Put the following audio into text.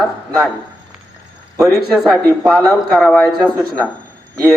नाही. परीक्षेसाठी पालन करावयाच्या सूचना.